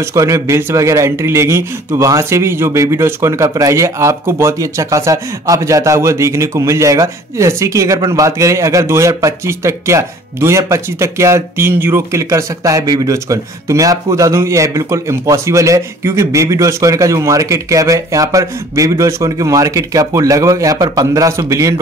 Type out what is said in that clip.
Coin में bills वगैरह entry लेगी तो वहां से भी जो बेबी डॉजकॉइन का प्राइस है आपको बहुत ही अच्छा खासा अप जाता हुआ देखने को मिल जाएगा। जैसे कि अगर अपन बात करें अगर 2025 तक क्या 3 जीरो किल कर सकता है बेबी डॉजकॉइन, तो मैं आपको बता दूं यह बिल्कुल इम्पॉसिबल है, क्योंकि बेबी डॉजकॉइन का जो मार्केट कैप है यहाँ पर बेबी डॉजकॉइन के मार्केट कैप को लगभग यहाँ पर $1500 बिलियन।